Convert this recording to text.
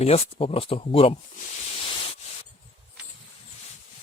Jest po prostu górą.